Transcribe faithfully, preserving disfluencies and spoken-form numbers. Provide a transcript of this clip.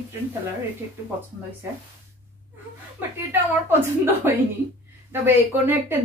Different colour, এটা একটু পছন্দ হয়েছে, বাট এটা আমার পছন্দ হয়নি। তবে কোনো একটা।